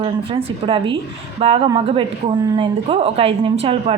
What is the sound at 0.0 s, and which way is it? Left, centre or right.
A woman's voice, right.